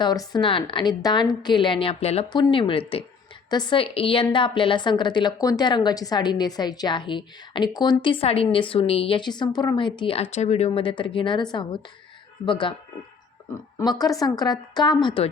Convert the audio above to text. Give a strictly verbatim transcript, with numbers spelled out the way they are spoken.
स्नान आणि दान केल्याने आपल्याला पुण्य मिळते. तसं यंदा आपल्याला संक्रांतीला कोणत्या रंगाची साडी नेसायची आहे आणि कोणती साडी नेसू नये याची संपूर्ण माहिती आजच्या व्हिडिओमध्ये तर घेणारच आहोत. बघा, मकर संक्रांत का महत्त्वाची?